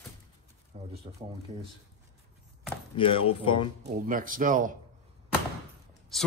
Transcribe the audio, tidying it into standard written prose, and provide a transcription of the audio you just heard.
Oh, just a phone case. Yeah, old phone. Old Nextel. So